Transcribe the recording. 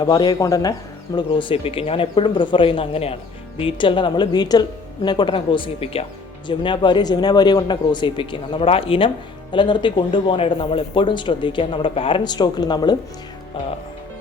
ജമുനാപാരിയെ കൊണ്ട് തന്നെ നമ്മൾ ക്രോസ് ചെയ്യിപ്പിക്കുക. ഞാൻ എപ്പോഴും പ്രിഫർ ചെയ്യുന്ന അങ്ങനെയാണ്. ബീറ്റലിനെ നമ്മൾ ബീറ്റലിനെ കൊണ്ട് തന്നെ ക്രോസ് ചെയ്യിപ്പിക്കുക, ജമുനാപാരിയെ കൊണ്ട് തന്നെ ക്രോസ് ചെയ്യിപ്പിക്കുക. നമ്മുടെ ആ ഇനം നിലനിർത്തി കൊണ്ടുപോകാനായിട്ട് നമ്മൾ എപ്പോഴും ശ്രദ്ധിക്കുക. നമ്മുടെ പാരൻറ്റ് സ്റ്റോക്കിൽ നമ്മൾ